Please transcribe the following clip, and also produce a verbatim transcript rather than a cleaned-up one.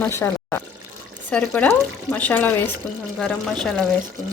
మసాలా సరిపడా మసాలా వేసుకుందాం, గరం మసాలా వేసుకుందాం.